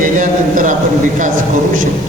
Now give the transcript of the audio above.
गेल्यानंतर आपण विकास करू शकतो.